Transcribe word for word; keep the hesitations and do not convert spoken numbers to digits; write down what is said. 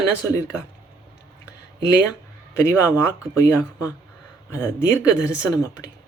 என்ன சொல்லியிருக்கா இல்லையா? பெரியவா வாக்கு பொய்யாகுமா? அதை தீர்க்க தரிசனம் அப்படி.